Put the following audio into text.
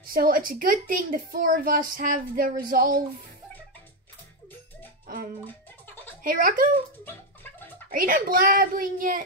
So it's a good thing the four of us have the resolve. Hey, Rocco? Are you done blabbling yet?